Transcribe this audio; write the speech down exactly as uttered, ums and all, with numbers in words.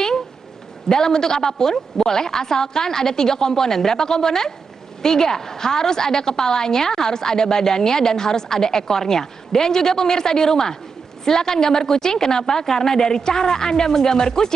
Dalam bentuk apapun boleh, asalkan ada tiga komponen. Berapa komponen? Tiga. Harus ada kepalanya, harus ada badannya, dan harus ada ekornya. Dan juga pemirsa di rumah, silakan gambar kucing. Kenapa? Karena dari cara Anda menggambar kucing,